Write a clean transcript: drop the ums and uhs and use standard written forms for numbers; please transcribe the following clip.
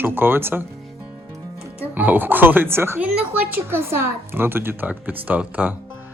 Шовковиця? На околицях? Він не хоче казати. Ну тоді так, підстав, та.